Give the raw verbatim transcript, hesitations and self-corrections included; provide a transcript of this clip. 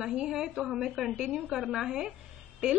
नहीं है, तो हमें कंटिन्यू करना है टिल।